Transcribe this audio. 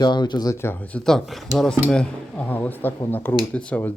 Затягується, затягується. Так, зараз ми. Ага, ось так вона крутиться. Ось.